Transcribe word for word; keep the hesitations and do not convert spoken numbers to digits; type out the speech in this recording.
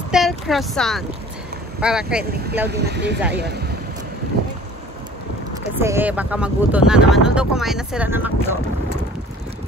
Hotel croissant para kay Claudine at kay Zion. Kasi eh, baka magutom na naman. Although kumain na sila ng McDo.